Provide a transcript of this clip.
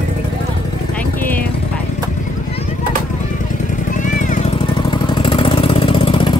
Thank you. Bye.